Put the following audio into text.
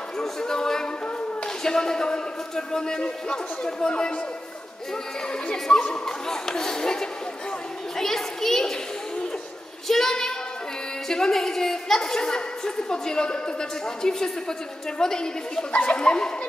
Żółty dołem, zielony dołem i pod czerwonym, jeszcze pod czerwonym. Niebieski, zielony. Zielony idzie, wszyscy pod zielonym, to znaczy ci wszyscy pod czerwony i niebieski pod zielonym.